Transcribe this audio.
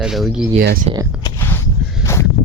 દાદા ઉગી ગયા છે.